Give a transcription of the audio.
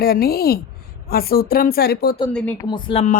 అని ఆ సూత్రం సరిపోతుంది నీకు ముసలమ్మ.